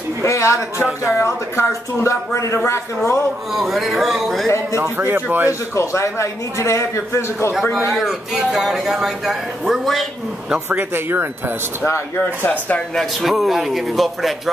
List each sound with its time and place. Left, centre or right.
0.2 s a man's voice: left
3.5 s speech: centre
4.7 s speech: right
5.5 s a man's voice: left
7.9 s speech: centre
10.7 s speech: right
12.4 s speech: centre
12.9 s speech: centre